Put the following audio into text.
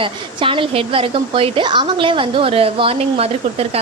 Channel head வரைக்கும் போயிட்டு அவங்களே வந்து ஒரு வார்னிங் மாதிரி கொடுத்துருக்காங்க.